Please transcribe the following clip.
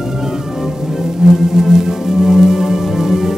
(no speech)